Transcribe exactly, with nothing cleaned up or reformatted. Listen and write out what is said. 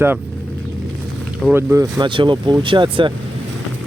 Вроде бы начало получаться.